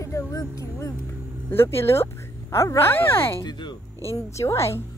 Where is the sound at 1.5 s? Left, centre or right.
Left.